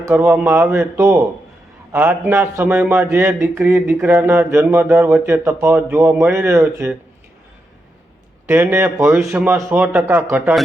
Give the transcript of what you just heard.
કરવામાં આવે તો આજના સમયમાં જે દીકરી દીકરાના જન્મદર વચ્ચે તફાવત જોવા મળી રહ્યો છે તેને ભવિષ્યમાં 100% ઘટાડી.